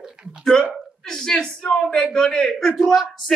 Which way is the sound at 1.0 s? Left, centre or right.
Centre.